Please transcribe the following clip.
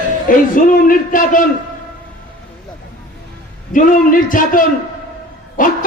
এই জুলুম নির্যাতন।